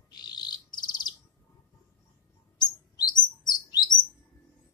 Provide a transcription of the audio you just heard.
(no speech)